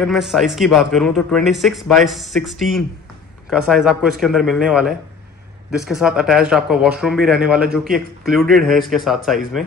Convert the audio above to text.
अगर मैं साइज़ की बात करूँ तो 26 बाय 16 का साइज़ आपको इसके अंदर मिलने वाला है, जिसके साथ अटैच्ड आपका वॉशरूम भी रहने वाला है, जो कि एक्सक्लूडेड है इसके साथ साइज़ में।